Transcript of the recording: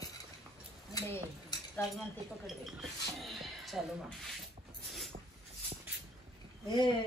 ले, राजमंती पकड़ ले। चलो माँ। ए।